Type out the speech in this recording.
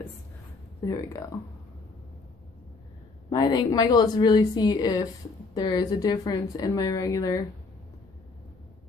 So here we go. I think my goal is to really see if there is a difference in my regular.